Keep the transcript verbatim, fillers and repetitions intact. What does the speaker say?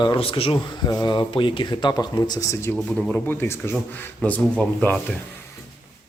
Розкажу, е, по яких етапах ми це все діло будемо робити, і скажу, назву вам дати.